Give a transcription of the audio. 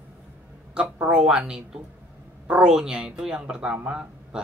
Keproan itu, pro-nya itu yang pertama.